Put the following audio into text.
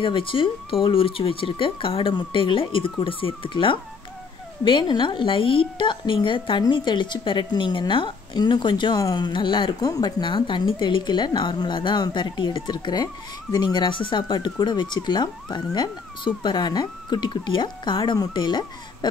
வச்சு தோல் உரித்து வச்சுருக்க காடை முட்டைகளை இது கூட சேர்த்துக்கலாம். வேணும்னா லைட்டாக நீங்கள் தண்ணி தெளித்து பெரட்டினீங்கன்னா இன்னும் கொஞ்சம் நல்லாயிருக்கும். பட் நான் தண்ணி தெளிக்கலை, நார்மலாக தான் பெரட்டி எடுத்துருக்கிறேன். இது நீங்கள் ரச சாப்பாட்டு கூட வச்சுக்கலாம். பாருங்கள், சூப்பரான குட்டி குட்டியாக காடை முட்டையில்.